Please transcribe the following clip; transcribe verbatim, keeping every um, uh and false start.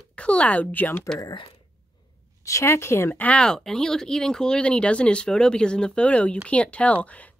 Cloudjumper. Check him out. And he looks even cooler than he does in his photo, because in the photo you can't tell.